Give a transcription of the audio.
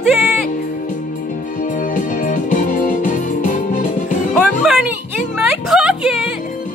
It or money in my pocket.